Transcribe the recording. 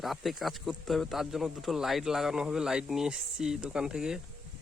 রাতে কাজ করতে হবে, তার জন্য দুটো লাইট লাগানো হবে। লাইট নিয়ে এসেছি দোকান থেকে।